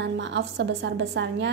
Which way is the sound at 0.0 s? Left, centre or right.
Right.